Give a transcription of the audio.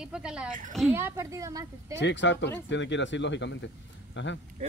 Sí, porque ella ha perdido más que usted. Sí, exacto. Tiene que ir así, lógicamente. Ajá.